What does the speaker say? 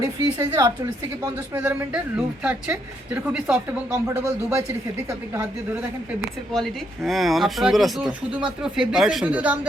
Free সাইজের 48 থেকে 50 মেজারমেন্টের look থাকছে, যেটা খুবই সফট এবং comfortable Dubai cherry fabrics. আপনি একটু হাত দিয়ে ধরে দেখেন ফেব্রিক্সের কোয়ালিটি। হ্যাঁ, অনেক সুন্দর আছে তো। শুধুমাত্র ফেব্রিক্সের যদি দাম।